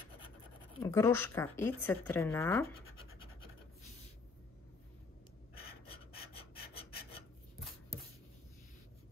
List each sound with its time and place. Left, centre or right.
0.8 s speech: centre
5.7 s filing: left
6.7 s filing: left